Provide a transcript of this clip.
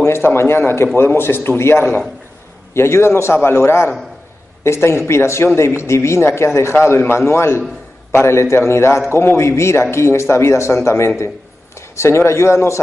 En esta mañana que podemos estudiarla y ayúdanos a valorar esta inspiración divina que has dejado, el manual para la eternidad, cómo vivir aquí en esta vida santamente. Señor, ayúdanos.